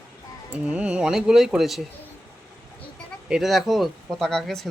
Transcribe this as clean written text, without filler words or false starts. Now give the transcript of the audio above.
অনেকগুলোই করেছে। এটা দেখো পতাকাকে।